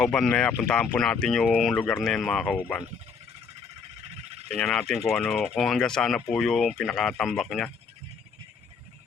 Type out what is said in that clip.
Kauban, maya puntahan po natin yung lugar na yun, mga kauban. Tingnan natin kung hanggang saan na po yung pinakatambak niya.